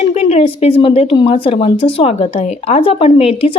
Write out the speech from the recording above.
Queen रेसिपीजमध्ये तुम्हा सर्वांचं स्वागत आहे. आज आपण मेथीचा